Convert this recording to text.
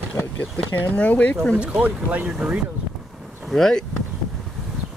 Gotta get the camera away from me. If it's cold, you can light your Doritos. Right?